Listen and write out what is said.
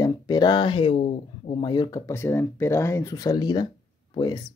Amperaje o mayor capacidad de amperaje en su salida, pues.